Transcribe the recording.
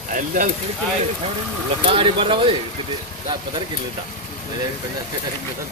എല്ലാം ഉള്ള കാര്യം പറഞ്ഞാൽ മതി. ഇപ്പൊ തിരക്കില്ല.